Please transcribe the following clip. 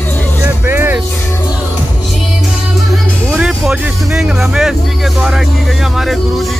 DJ base पूरी positioning Ramesh ji के द्वारा की गई, हमारे गुरु जी।